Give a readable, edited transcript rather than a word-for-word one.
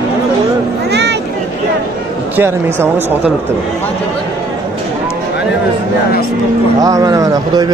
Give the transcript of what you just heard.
2,5 ming so'mga sotilibdi bu. Ha, mana Xudoy.